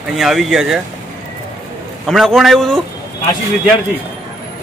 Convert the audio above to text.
અહીંયા આવી ગયા છે. હમણાં કોણ આવ્યું હતું? આશીષ વિદ્યાર્થી.